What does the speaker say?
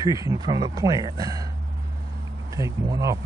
Nutrition from the plant. Take one off.